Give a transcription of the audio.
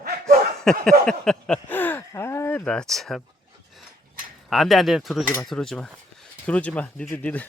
아, 나 참. 안돼, 안돼. 들어오지 마, 들어오지 마. 들어오지 마. 니들, 니들.